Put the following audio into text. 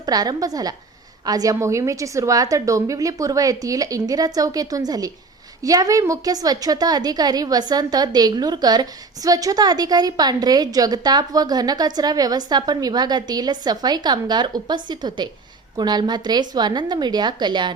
प्रारंभ झाला. आज या मोहिमेची सुरुवात डोंबिवली पूर्व येथील इंदिरा चौक येथून झाली. यावेळी मुख्य स्वच्छता अधिकारी वसंत देगलूरकर, स्वच्छता अधिकारी पांढरे, जगताप व घनकचरा व्यवस्थापन विभागातील सफाई कामगार उपस्थित होते. कुणाल म्हात्रे, स्वानंद मीडिया, कल्याण.